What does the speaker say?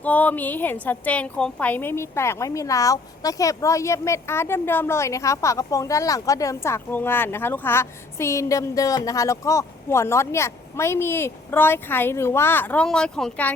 โก้มีเห็นชัดเจนโคมไฟไม่มีแตกไม่มีร้าวตะเข็บรอยเย็บเม็ดอาร์ตเดิมๆเลยนะคะ ฝากระโปรงด้านหลังก็เดิมจากโรงงานนะคะ ลูกค้าซีลเดิมๆนะคะ แล้วก็หัวน็อตเนี่ยไม่มีรอยไขหรือว่าร่องรอยของการ